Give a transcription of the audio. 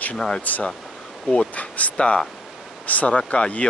Начинаются от 140 евро.